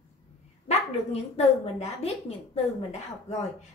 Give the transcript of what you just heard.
Bắt được những từ mình đã biết, những từ mình đã học rồi.